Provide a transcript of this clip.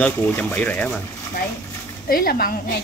Nói cua 170 rẻ mà. Vậy ý là bằng 1.000.